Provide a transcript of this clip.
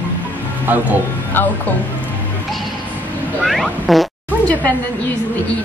Alcohol. Alcohol. People in Japan don't usually eat.